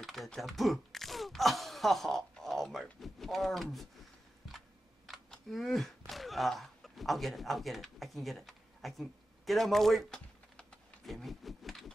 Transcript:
Boom. Oh, my arms. I'll get it. I'll get it. I can get it. I can get out of my way. Jimmy.